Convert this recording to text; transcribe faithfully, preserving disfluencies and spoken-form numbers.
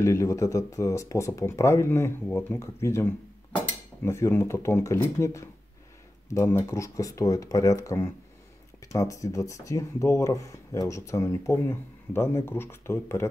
Ли вот этот способ, он правильный. Вот, ну, как видим, на фирму-то тонко липнет. Данная кружка стоит порядком пятнадцати-двадцати долларов. Я уже цену не помню. Данная кружка стоит порядка